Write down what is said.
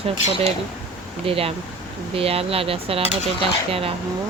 করে দিলাম, দিয়া লাড়াচাড়া করে ডাকিয়া রাখমু।